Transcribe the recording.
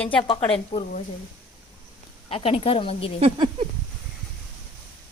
પકડે ને પૂરવો જોઈએ. આ કણી ઘરમાં ગીરે.